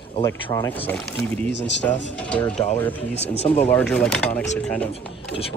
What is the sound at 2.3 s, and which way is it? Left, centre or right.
Speech, centre.